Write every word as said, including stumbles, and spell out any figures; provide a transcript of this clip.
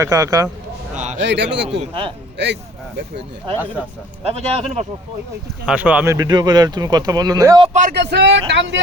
কাকা। এই ডাবলু কাকু, এই। আসো, আমি ভিডিও করে আর তুমি কথা বলো না। ও পার গেছে টান দিয়ে।